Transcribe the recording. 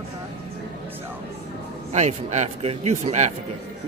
So. I ain't from Africa. You from Africa.